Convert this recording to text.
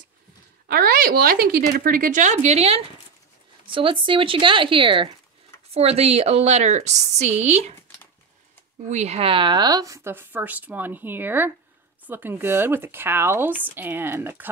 All right, well, I think you did a pretty good job, Gideon. So let's see what you got here. For the letter C, we have the first one here. It's looking good with the cows and the